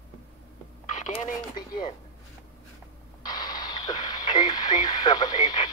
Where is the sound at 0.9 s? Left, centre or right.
Left.